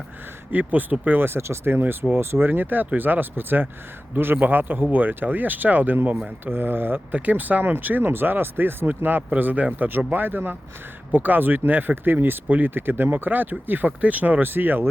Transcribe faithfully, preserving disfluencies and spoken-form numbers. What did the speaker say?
І поступилася частиною свого суверенітету. І зараз про це дуже багато говорять. Але є ще один момент. Е, Таким самим чином зараз тиснуть на президента Джо Байдена, показують неефективність політики демократів, і фактично Росія.